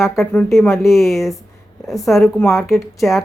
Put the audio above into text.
అక్కడి నుండి మళ్ళీ సరుకు మార్కెట్.